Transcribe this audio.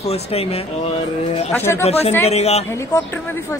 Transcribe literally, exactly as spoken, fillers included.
First time है और अशर दर्शन करेगा। हेलीकॉप्टर में भी फर्स्ट।